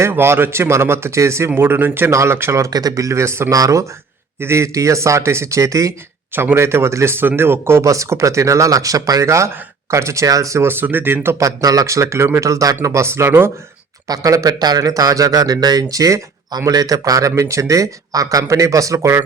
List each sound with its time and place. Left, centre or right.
0.0 s a man's voice: right
1.5 s a man's voice: right
4.4 s a man's voice: right
6.3 s a man's voice: right
11.3 s a man's voice: right
14.1 s speech: right